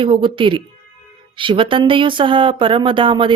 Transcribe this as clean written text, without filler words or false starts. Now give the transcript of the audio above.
ಹೋಗುತ್ತೀರಿ. ಶಿವತಂದೆಯೂ ಸಹ ಪರಮಧಾಮದಿಂದ.